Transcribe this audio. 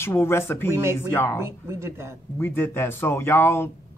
Recipes, y'all. We did that. We did that. So y'all.